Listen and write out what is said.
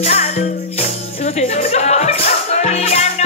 ચાલુ. શું થઈ? ગોકુળિયાનો.